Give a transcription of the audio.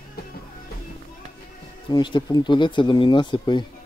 Sunt niște punctulețe luminoase pe ei.